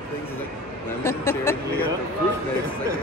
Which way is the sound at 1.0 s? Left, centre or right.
Centre.